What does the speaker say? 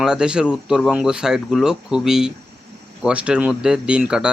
বাংলাদেশের উত্তরবঙ্গ সাইডগুলো খুবই কষ্টের মধ্যে দিন কাটায়।